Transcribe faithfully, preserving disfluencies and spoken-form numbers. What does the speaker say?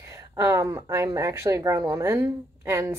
Um, I'm actually a grown woman, and